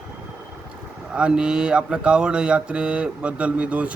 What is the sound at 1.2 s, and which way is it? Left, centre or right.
Mantra, centre.